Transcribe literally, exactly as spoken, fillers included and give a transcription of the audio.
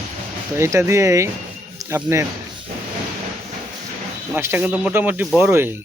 তো এটা দিয়েই আপনার মাছটা কিন্তু মোটামুটি বড়ই।